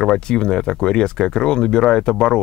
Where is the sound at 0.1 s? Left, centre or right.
Centre.